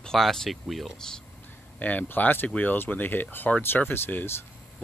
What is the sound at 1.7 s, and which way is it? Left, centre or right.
Speech, left.